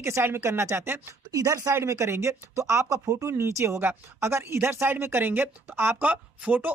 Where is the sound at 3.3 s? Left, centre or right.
Right.